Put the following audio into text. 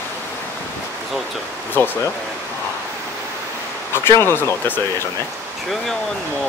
무서웠죠. 무서웠어요? 네. 박주영 선수는 어땠어요, 예전에? 주영이 형은 뭐.